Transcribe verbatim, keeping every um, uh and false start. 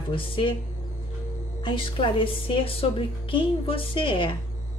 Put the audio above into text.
Você a esclarecer sobre quem você é.